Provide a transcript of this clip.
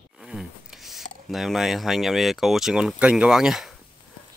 Này, hôm nay hai anh em đi câu trên con kênh các bác nhé.